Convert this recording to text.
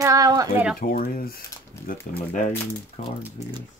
No, I want middle. Gleyber Torres. Is that the medallion cards, I guess?